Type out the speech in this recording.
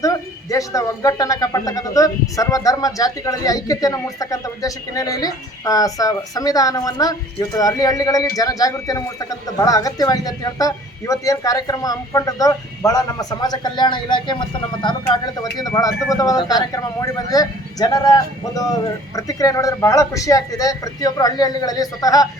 ದೇಶದ ಒಗ್ಗಟ್ಟನ್ನು ಕಾಪಾಡ್ತಕ್ಕಂಥದ್ದು, ಸರ್ವಧರ್ಮ ಜಾತಿಗಳಲ್ಲಿ ಐಕ್ಯತೆಯನ್ನು ಮೂಡಿಸ್ತಕ್ಕಂಥ ಉದ್ದೇಶಕ್ಕೆ ಹಿನ್ನೆಲೆಯಲ್ಲಿ ಸಂವಿಧಾನವನ್ನು ಇವತ್ತು ಹಳ್ಳಿ ಹಳ್ಳಿಗಳಲ್ಲಿ ಜನಜಾಗೃತಿಯನ್ನು ಮೂಡಿಸ್ತಕ್ಕಂಥದ್ದು ಬಹಳ ಅಗತ್ಯವಾಗಿದೆ ಅಂತ ಹೇಳ್ತಾ, ಇವತ್ತೇನು ಕಾರ್ಯಕ್ರಮ ಹಮ್ಮಿಕೊಂಡಿದ್ದು ಬಹಳ ನಮ್ಮ ಸಮಾಜ ಕಲ್ಯಾಣ ಇಲಾಖೆ ಮತ್ತು ನಮ್ಮ ತಾಲೂಕು ಆಡಳಿತ ವತಿಯಿಂದ ಬಹಳ ಅದ್ಭುತವಾದ ಕಾರ್ಯಕ್ರಮ ಮೂಡಿ ಬಂದಿದೆ. ಜನರ ಒಂದು ಪ್ರತಿಕ್ರಿಯೆ ನೋಡಿದ್ರೆ ಬಹಳ ಖುಷಿ ಆಗ್ತಿದೆ. ಪ್ರತಿಯೊಬ್ಬರು ಹಳ್ಳಿ ಹಳ್ಳಿಗಳಲ್ಲಿ ಸ್ವತಃ.